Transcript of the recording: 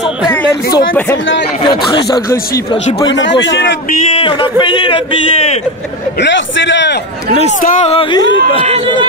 Même son père. Il est très agressif là, j'ai pas eu mon On a payé notre billet, on a payé notre billet. L'heure c'est l'heure. Les stars arrivent.